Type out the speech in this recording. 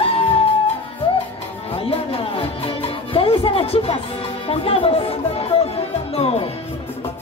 Ayala. ¿Qué dicen las chicas? Cantamos. Todos cantando, todos cantando.